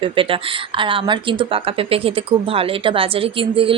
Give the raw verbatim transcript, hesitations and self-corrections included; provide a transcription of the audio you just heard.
পেঁপেটা। আর আমার কিন্তু পাকা পেঁপে খেতে খুব ভালো, এটা বাজারে কিনতে গেলে।